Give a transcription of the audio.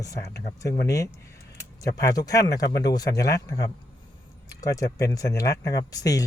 ศาสตร์นะครับ ซึ่งวันนี้ จะพาทุกท่านนะครับมาดูสัญลักษณ์นะครับ ก็จะเป็นสัญลักษณ์นะครับสี่